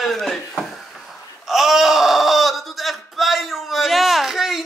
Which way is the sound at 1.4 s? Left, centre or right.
Centre.